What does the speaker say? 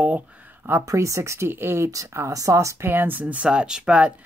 Pre-68 saucepans and such. But